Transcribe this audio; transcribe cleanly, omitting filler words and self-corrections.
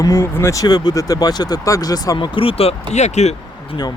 Тому вночі ви будете бачити так же само круто, як і днем.